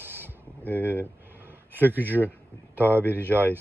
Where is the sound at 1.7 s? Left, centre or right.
Right.